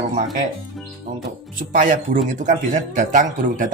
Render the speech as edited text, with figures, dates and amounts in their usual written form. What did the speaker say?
Memakai untuk supaya burung itu kan biasanya datang, burung datang.